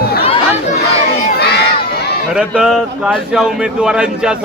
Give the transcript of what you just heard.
खरं तर कालच्या उमेदवारांच्या.